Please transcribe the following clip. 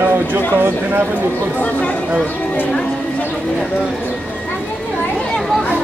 Đoka ovde najbolji kod. Evo.